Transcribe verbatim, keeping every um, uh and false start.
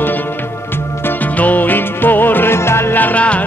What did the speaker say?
No importa la raza.